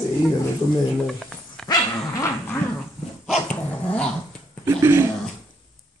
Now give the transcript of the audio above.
Io, come no.